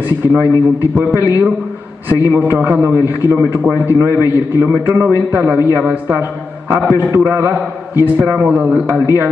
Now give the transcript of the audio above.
Así que no hay ningún tipo de peligro. Seguimos trabajando en el kilómetro 49 y el kilómetro 90. La vía va a estar aperturada y esperamos al día.